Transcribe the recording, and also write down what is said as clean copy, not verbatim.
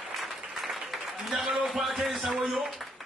Njagala okwata ensawo yo.